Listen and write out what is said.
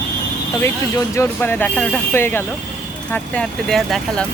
তবে একটু জোর জোর মানে দেখানোটা হয়ে গেল, হাঁটতে হাঁটতে দেখালাম।